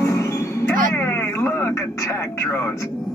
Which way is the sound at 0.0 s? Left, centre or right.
Left.